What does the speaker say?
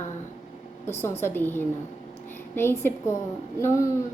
Gustong sabihin na. Naisip ko, nung